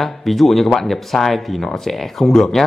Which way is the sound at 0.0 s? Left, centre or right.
Centre.